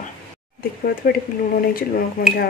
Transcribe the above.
ଦେଖିପାରୁଥିବେ, ଏଠି ଲୁଣ ନେଇଛି, ଲୁଣକୁ ମଧ୍ୟ।